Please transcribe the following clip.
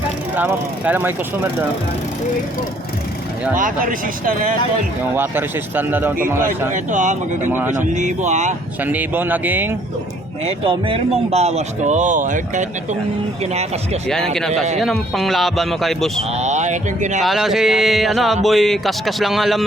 Tama, kaya may customer doon. Ayan. Water resistant na yan, tol. Yung water resistant na daw ito mga isa. Ito ha, magaganda to, Mga ano. 1,000 ha. 1,000 naging. Ito, meron mong bawas to. Eh, kahit na itong kinakaskas Yan ang kinakas. Yan ang panglaban mo kay boss. Ah, ito yung kinakaskas. Kala si ano, boy, kaskas lang alam.